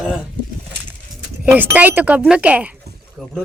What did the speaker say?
ಎಷ್ಟಾಯ್ತು ಕಬ್ಣಕ್ಕೆ? ಕಬ್ಬಣ.